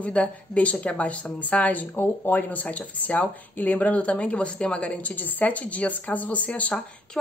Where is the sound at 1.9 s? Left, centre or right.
Left.